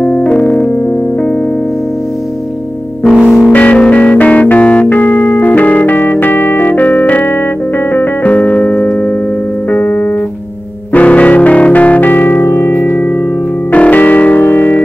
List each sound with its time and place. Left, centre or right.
0.0 s keyboard: left
3.3 s music: centre
3.5 s music: left
8.2 s keyboard: left
10.9 s music: left
13.7 s music: left